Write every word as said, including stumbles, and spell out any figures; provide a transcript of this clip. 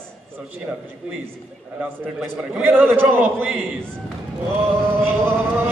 So Sheena, could you please announce the third place winner? Can we get another drum roll, please? Whoa.